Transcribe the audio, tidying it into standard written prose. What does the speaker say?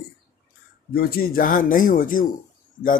जो चीज़ जहाँ नहीं होती।